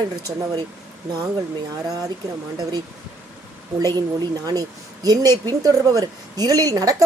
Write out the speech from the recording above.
என்று சொன்னவரே, நாங்கள் உம்மை ஆராதிக்கிறோம் ஆண்டவரே. உலகின் ஒளி நானே, என்னை பின்தொடர்பவர் இருளில் நடக்க.